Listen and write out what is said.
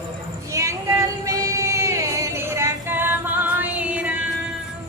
எங்கள் மேல் இரக்கமாயிரம்.